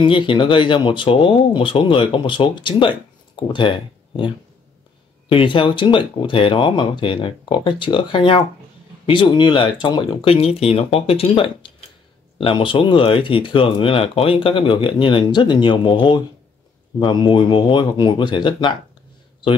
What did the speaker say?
Thì nó gây ra một số người có một số chứng bệnh cụ thể nhé. Tùy theo chứng bệnh cụ thể đó mà có thể là có cách chữa khác nhau. Ví dụ như là trong bệnh động kinh ý, thì nó có cái chứng bệnh là một số người ấy thì thường là có những các cái biểu hiện như là rất là nhiều mồ hôi và mùi mồ hôi hoặc mùi cơ thể rất nặng. Rồi.